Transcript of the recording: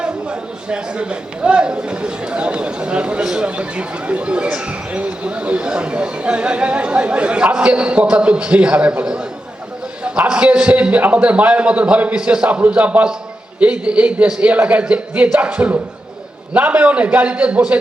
আজকে কথা তো ঘি হারায় ফেলে। আজকে সেই আমাদের মায়ের মতন ভাবে মিসেস আফরোজা আব্বাস এই দেশ এই এলাকায় দিয়ে যাচ্ছিল, নামে অনেক গাড়িতে বসে।